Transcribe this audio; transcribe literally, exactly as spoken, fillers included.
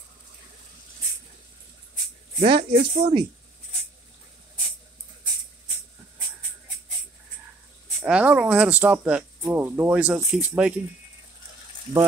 That is funny. I don't know how to stop that little noise that it keeps making, but.